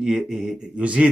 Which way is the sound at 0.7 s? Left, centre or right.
Right.